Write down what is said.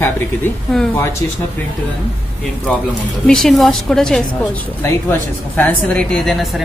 Fabric ఇది. Wash చేసిన print కానీ ఏం ప్రాబ్లం ఉండదు. మిషన్ వాష్ కూడా చేసుకోవచ్చు. లైట్ వాష్ చేసుకో. ఫ్యాన్సీ వెరైటీ ఏదైనా సరే.